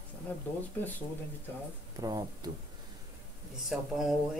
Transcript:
São 12 pessoas dentro de casa. Pronto. Isso é o pão.